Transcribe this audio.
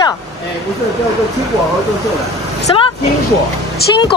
哎，不是，叫做青果合作社的。什么？青果。青果。